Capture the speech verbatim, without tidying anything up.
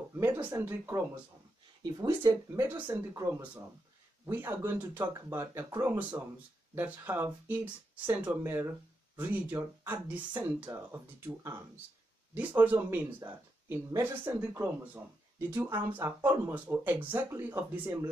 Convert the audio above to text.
Metacentric chromosome. If we said metacentric chromosome, we are going to talk about the chromosomes that have its centromere region at the center of the two arms. This also means that in metacentric chromosome, the two arms are almost or exactly of the same.